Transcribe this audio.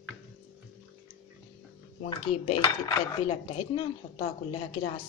ونجيب بقية التتبيله بتاعتنا نحطها كلها كده على.